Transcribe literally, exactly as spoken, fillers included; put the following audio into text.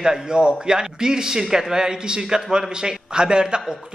Yok. Yani bir şirket veya iki şirket böyle bir şey haberde.